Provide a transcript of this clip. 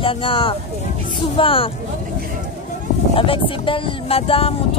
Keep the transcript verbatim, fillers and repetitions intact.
Lana, souvent, avec ses belles madames autour.